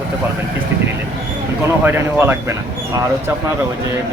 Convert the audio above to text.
করতে পারবেন কিস্তিতে নিলে, কোনো হয়রানি হওয়া লাগবে না। আর হচ্ছে আপনার ওই যে